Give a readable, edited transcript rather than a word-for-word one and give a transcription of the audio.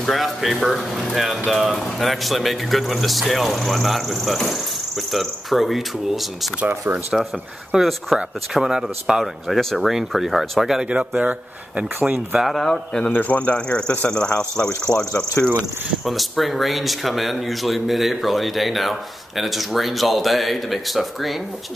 Graph paper and actually make a good one to scale and whatnot with the Pro E tools and some software and stuff. And look at this crap that's coming out of the spoutings. I guess it rained pretty hard, so I got to get up there and clean that out. And then there's one down here at this end of the house that always clogs up too. And when the spring rains come in, usually mid-April, any day now, and it just rains all day to make stuff green, which is